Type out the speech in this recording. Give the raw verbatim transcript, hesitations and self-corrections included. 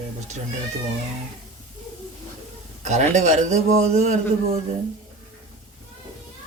First ரெண்டு எடுத்துக்குவோம். Current வருது போகுது, வருது போகுது.